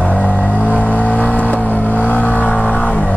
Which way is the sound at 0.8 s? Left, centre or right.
Left.